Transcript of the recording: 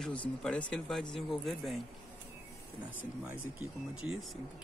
Cajuzinho, parece que ele vai desenvolver bem. Tá nascendo mais aqui, como eu disse, um